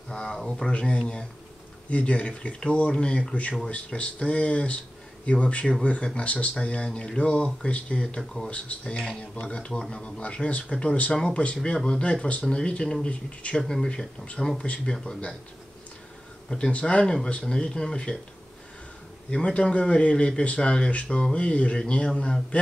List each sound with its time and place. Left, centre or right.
0.1 s speech: centre
13.6 s speech: centre
13.8 s speech: left
16.4 s speech: centre
19.3 s speech: centre